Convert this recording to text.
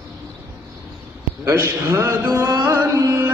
أشهد أن.